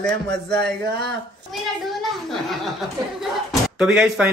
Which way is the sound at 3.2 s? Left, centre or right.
Centre.